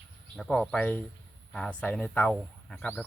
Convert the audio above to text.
แล้วก็ไป ใส่ในเตานะครับแล้ว